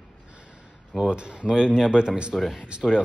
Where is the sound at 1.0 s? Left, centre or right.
Right.